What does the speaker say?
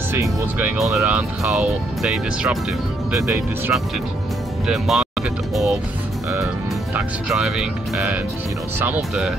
Seeing what's going on around, how they disrupted the market of taxi driving, and you know, some of the